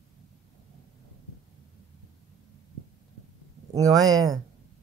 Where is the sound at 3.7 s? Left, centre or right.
Centre.